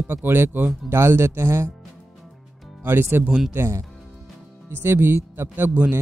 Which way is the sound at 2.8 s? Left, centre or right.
Right.